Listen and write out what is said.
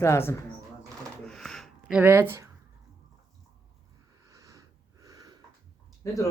Lazım. Evet. Nedir o?